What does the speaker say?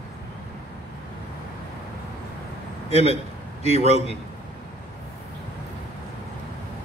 Emmett D. Roten.